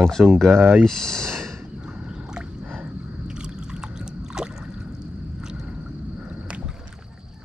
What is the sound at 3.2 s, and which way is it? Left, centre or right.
Rowboat, right.